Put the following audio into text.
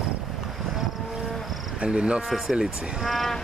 And enough facility.